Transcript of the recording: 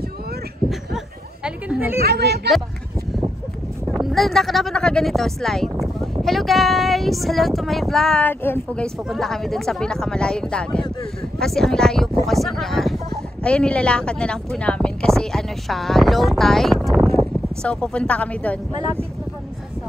Halika na, dali. Dapat nakaganito, slide. Hello guys! Hello to my vlog! Ayan po guys, pupunta kami dun sa pinakamalayong dagat. Kasi ang layo po kasi niya. Ayan, nilalakad na lang po namin kasi ano siya, low tide. So pupunta kami dun. Malapit na kami sa